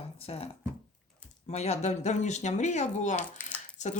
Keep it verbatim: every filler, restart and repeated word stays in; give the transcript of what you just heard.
Це моя дав- давнішня мрія була. Це